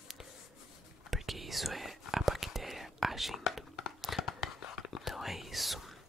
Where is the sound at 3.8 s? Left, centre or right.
Left.